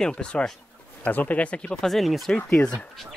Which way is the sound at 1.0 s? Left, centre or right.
Left.